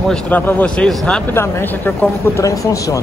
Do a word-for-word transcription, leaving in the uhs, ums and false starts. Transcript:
Mostrar pra vocês rapidamente aqui como que o trem funciona.